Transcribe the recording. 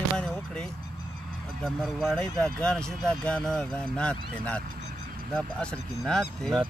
باندې وکړې. د مرواړۍ دا ګانه چې دا ګانه دا نعت دی، نعت دا په اصل کې نعت دی.